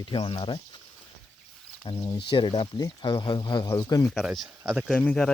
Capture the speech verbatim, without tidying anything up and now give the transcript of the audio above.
ठेवणार आहे आणि शेरड आपली हळूहळू हळूहळू कमी करायचं. आता कमी करायचं.